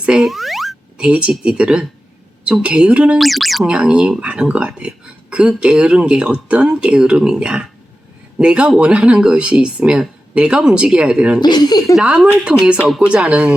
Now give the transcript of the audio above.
돼지띠들은 좀 게으르는 성향이 많은 것 같아요. 그 게으른 게 어떤 게으름이냐. 내가 원하는 것이 있으면 내가 움직여야 되는데 남을 통해서 얻고자 하는.